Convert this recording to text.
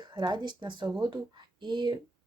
Радість, насолоду і.